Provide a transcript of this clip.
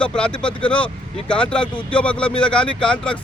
ప్రాతిపదికన ఈ కాంట్రాక్ట్ ఉద్యోగుల మీద కానీ కాంట్రాక్ట్.